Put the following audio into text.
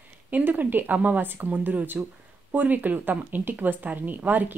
ఎందుకంటే అమావాస్యకు ముందు రోజు పూర్వీకులు తమ ఇంటికి వస్తారని, వారికి